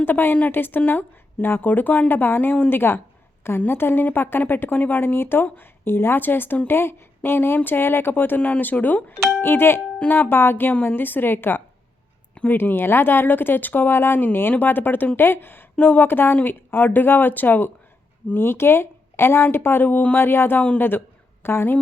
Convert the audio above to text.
అంత భయం నటిస్తున్నావు? నా కొడుకు అండ బానే ఉందిగా. కన్న తల్లిని పక్కన పెట్టుకొని వాడు నీతో ఇలా చేస్తుంటే నేనేం చేయలేకపోతున్నాను చూడు. ఇదే నా భాగ్యం అంది సురేఖ. వీటిని ఎలా దారిలోకి తెచ్చుకోవాలా అని నేను బాధపడుతుంటే నువ్వు ఒకదానివి అడ్డుగా వచ్చావు. నీకే ఎలాంటి పరువు మర్యాద ఉండదు. కానీ.